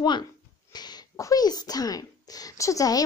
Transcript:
1. Quiz time. Today